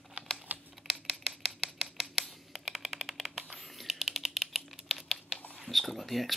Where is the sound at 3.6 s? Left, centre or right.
Centre.